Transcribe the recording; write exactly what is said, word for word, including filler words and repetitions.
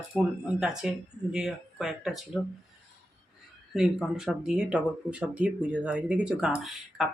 ফুল গাছের যে কয়েকটা ছিল, নীলকণ্ঠ সব দিয়ে, টগর ফুল সব দিয়ে পুজো দেওয়া হয়েছে। দেখেছো গা।